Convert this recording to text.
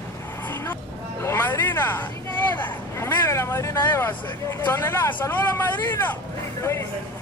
Madrina. Mire la madrina Eva. Tonelada, saluda a la madrina.